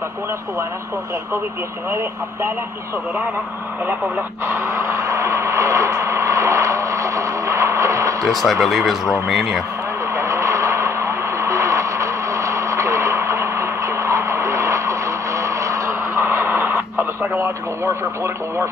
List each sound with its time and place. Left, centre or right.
1.9 s speech: right
4.5 s vehicle: right
8.3 s speech: centre
10.1 s vehicle: right